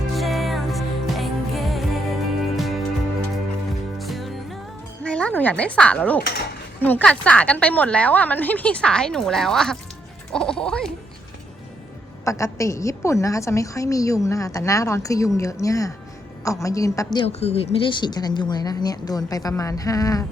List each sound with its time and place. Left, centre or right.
0.2 s music: centre
3.9 s music: centre
5.0 s speech: centre
6.2 s speech: left
6.8 s a woman's voice: centre
12.2 s a woman's voice: centre